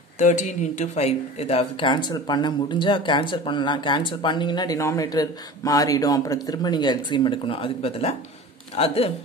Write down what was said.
13 into 5 ஏதாவது cancel பண்ண முடிஞ்சால் கேன்சல் பண்ணலாம். கேன்சல் பண்ணிங்கன்னா டினாமினேட்டர் மாறிடும். அப்புறம் திரும்ப நீங்கள் எல்சிஎம் எடுக்கணும். அதுக்கு பதிலாக அது.